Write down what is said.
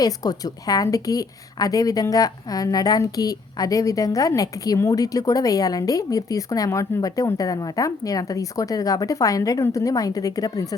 వేసుకోవచ్చు. హ్యాండ్కి, అదేవిధంగా నడానికి, అదేవిధంగా నెక్కి మూడిట్లు కూడా వేయాలండి. మీరు తీసుకునే అమౌంట్ని బట్టి ఉంటుంది అనమాట. నేను అంత తీసుకోవట్లేదు కాబట్టి 500 ఉంటుంది మా ఇంటి దగ్గర ప్రిన్సెస్.